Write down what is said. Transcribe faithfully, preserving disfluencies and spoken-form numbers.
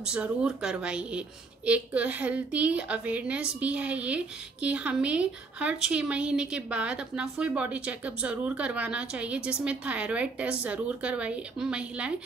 ज़रूर करवाइए। एक हेल्दी अवेयरनेस भी है ये कि हमें हर छः महीने के बाद अपना full body checkup ज़रूर करवाना चाहिए, जिसमें थायराइड टेस्ट ज़रूर करवाइए महिलाएं।